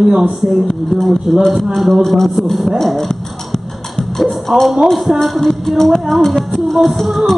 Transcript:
You're on stage and doing what you love, time goes by so fast. It's almost time for me to get away. I only got two more songs.